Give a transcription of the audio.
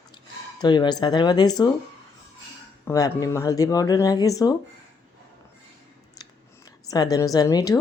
થોડી વાર સાતળવા દઈશું. હવે આપણે એમાં હલ્દી પાવડર નાખીશું, સ્વાદ અનુસાર મીઠું.